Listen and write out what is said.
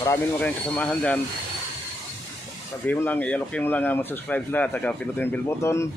Marami naman kayong kasamahan dyan. Sabihin mo lang, ialokin mo lang mag-subscribe sila at saka pindutin yung bell button.